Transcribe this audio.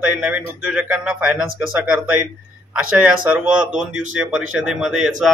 येईल, नवीन उद्योजकांना फायनान्स कसा करता येईल, अशा या सर्व 2 दिवसीय परिषदेमध्ये याचा.